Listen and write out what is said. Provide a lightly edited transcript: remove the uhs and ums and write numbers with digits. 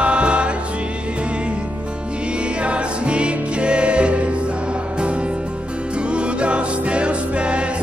E as riquezas, tudo aos teus pés.